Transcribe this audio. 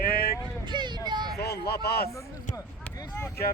Solla pas. Anladınız mı? Geç.